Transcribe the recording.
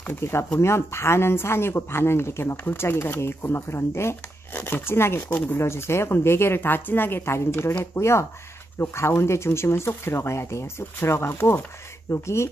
여기가 보면 반은 산이고 반은 이렇게 막 골짜기가 되어 있고 막 그런데 이렇게 진하게 꼭 눌러주세요. 그럼 4개를 다 진하게 다림질을 했고요. 요 가운데 중심은 쏙 들어가야 돼요. 쏙 들어가고 여기.